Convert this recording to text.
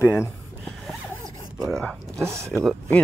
in. But this, you